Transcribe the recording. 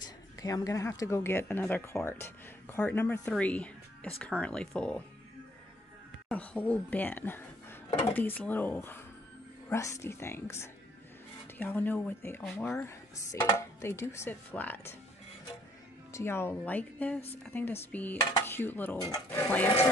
Okay, I'm gonna have to go get another cart. Cart number 3 is currently full. A whole bin of these little rusty things. Do y'all know what they are? Let's see. They do sit flat. Do y'all like this? I think this be a cute little planter.